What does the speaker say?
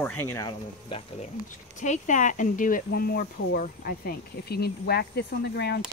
More hanging out on the back of there. Take that and do it one more pour, I think. If you can whack this on the ground.